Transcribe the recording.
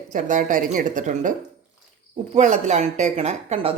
ചെറുതായിട്ട് അരിഞ്ഞെടുത്തിട്ടുണ്ട്. ഉപ്പ് വെള്ളത്തിലാണ് ഇട്ടേക്കണേ. കണ്ടോ?